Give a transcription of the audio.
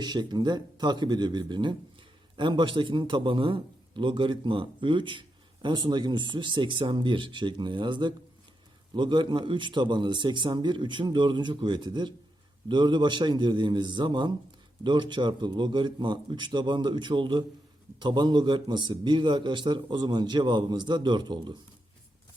Şeklinde takip ediyor birbirini. En baştakinin tabanı logaritma 3, en sondakinin üssü 81 şeklinde yazdık. Logaritma 3 tabanı 81, 3'ün 4. kuvvetidir. 4'ü başa indirdiğimiz zaman 4 çarpı logaritma 3 tabanında 3 oldu. Taban logaritması 1'di arkadaşlar. O zaman cevabımız da 4 oldu.